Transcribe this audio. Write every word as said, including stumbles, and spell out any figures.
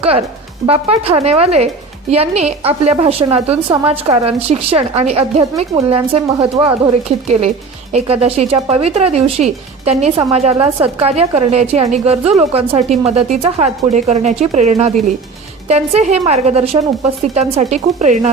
कर बाप्पा ठाणेवाले यांनी आपल्या भाषणातून समाजकारण, शिक्षण आणि आध्यात्मिक मूल्यांचे महत्त्व अधोरेखित केले. एकादशीच्या पवित्र दिवशी त्यांनी समाजाला सत्कार्य करण्याची आणि गरजू लोकांसाठी मदतीचा हात पुढे करण्याची प्रेरणा दिली. त्यांचे हे मार्गदर्शन उपस्थितांसाठी खूप प्रेरणा.